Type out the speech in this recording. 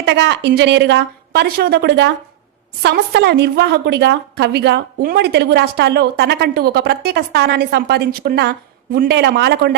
ఇంజనీరుగా, పరిశోధకుడిగా, సంస్థల నిర్వాహకుడిగా, కవిగా ఉమ్మడి తెలుగు రాష్ట్రాల్లో తనకంటూ ఒక ప్రత్యేక స్థానాన్ని సంపాదించుకున్న ఉండేల మాలకొండ.